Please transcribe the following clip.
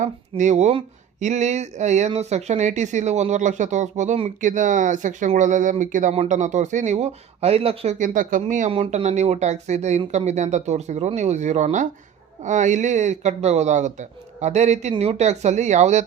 ನೀವು ಇಲ್ಲಿ ಏನು ಸೆಕ್ಷನ್ 80Cಲಿ 1.5 ಲಕ್ಷ ತೋರಿಸ್ಬೋದು. ಮಿಕ್ಕಿದ ಸೆಕ್ಷನ್ಗಳಲ್ಲೆಲ್ಲ ಮಿಕ್ಕಿದ ಅಮೌಂಟನ್ನು ತೋರಿಸಿ. ನೀವು 5 ಲಕ್ಷಕ್ಕಿಂತ ಕಮ್ಮಿ ಅಮೌಂಟನ್ನು ನೀವು ಟ್ಯಾಕ್ಸ್ ಇದೆ, ಇನ್ಕಮ್ ಇದೆ ಅಂತ ತೋರಿಸಿದ್ರು ನೀವು ಝೀರೋನ ಇಲ್ಲಿ ಕಟ್ಟಬೇಕಾಗುತ್ತೆ. ಅದೇ ರೀತಿ ನ್ಯೂ ಟ್ಯಾಕ್ಸಲ್ಲಿ ಯಾವುದೇ.